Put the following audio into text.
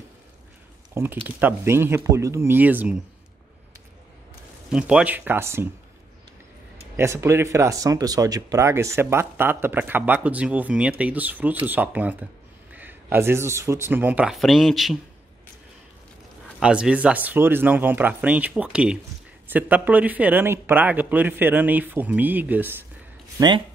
Como que aqui tá bem repolhudo mesmo. Não pode ficar assim. Essa proliferação, pessoal, de pragas, isso é batata para acabar com o desenvolvimento aí dos frutos da sua planta. Às vezes os frutos não vão para frente. Às vezes as flores não vão para frente. Por quê? Você tá proliferando aí praga, proliferando aí formigas, né?